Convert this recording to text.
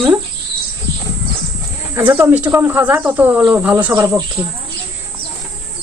আর যত মিষ্টি কম খাওয়া যায় তত হলো ভালো সবার পক্ষে।